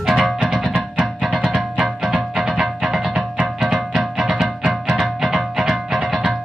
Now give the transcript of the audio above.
(no speech)